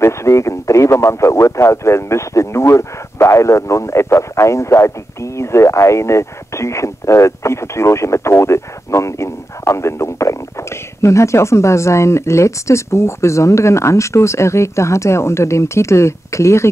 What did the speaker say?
Weswegen Drewermann verurteilt werden müsste, nur weil er nun etwas einseitig diese eine tiefenpsychologische Methode nun in Anwendung bringt. Nun hat ja offenbar sein letztes Buch besonderen Anstoß erregt. Da hat er unter dem Titel